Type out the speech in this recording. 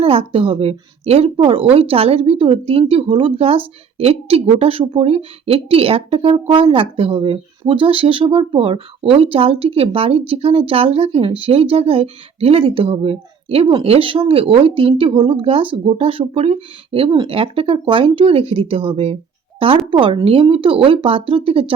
রাখতে হবে। এরপর ওই চালের ভিতরে 3টি হলুদ গাছ, একটি গোটা সুপারি, একটি 1 টাকার কয়েন রাখতে হবে। পূজা শেষ হবার পর ওই চালটিকে বাড়ির যেখানে চাল রাখেন সেই জায়গায় ঢেলে দিতে হবে এবং এর সঙ্গে ওই 3টি হলুদ গাছ, গোটা সুপারি এবং 1 টাকার কয়েনটিও রেখে দিতে হবে। তারপর নিয়মিত ওই পাত্র থেকে।